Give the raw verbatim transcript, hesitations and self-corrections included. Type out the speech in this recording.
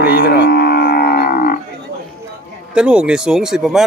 หลีพี่น้อง แต่ลูกนี่สูงสิประมาณ